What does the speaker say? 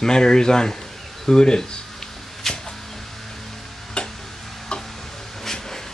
Matter is on who it is.